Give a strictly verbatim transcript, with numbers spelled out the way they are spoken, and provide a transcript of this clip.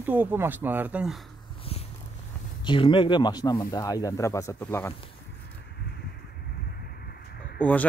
Бу машиналардыҥ жыйырма кире машина мында айландыра база турлаган.